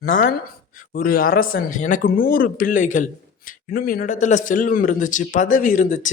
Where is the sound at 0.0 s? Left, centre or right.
Left.